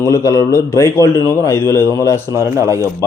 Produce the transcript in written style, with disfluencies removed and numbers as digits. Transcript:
రంగులు కలర్లు dry quality 5500 వేస్తున్నారండి. అలాగే.